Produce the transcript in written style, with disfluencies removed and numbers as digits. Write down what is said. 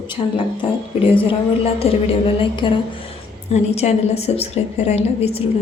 छान लागतात. व्हिडिओ जर आवडला तर व्हिडिओला लाईक करा आणि चॅनलला सबस्क्राईब करायला विसरू नका.